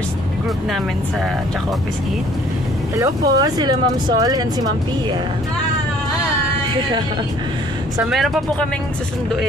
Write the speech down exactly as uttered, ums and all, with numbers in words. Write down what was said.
Group namin sa Jacopis Eat. Hello po, sila Ma'am Sol and si Ma'am Pia. Hi! So, meron pa po kaming susunduin.